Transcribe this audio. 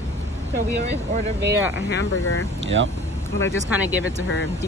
So we always order Veda a hamburger. Yep. And I just kind of give it to her.